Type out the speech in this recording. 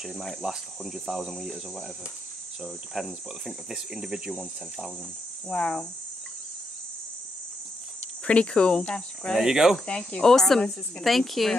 It might last 100,000 litres or whatever. So it depends, but I think this individual one's 10,000. Wow. Pretty cool. That's great. There you go. Thank you. Awesome. Thank you.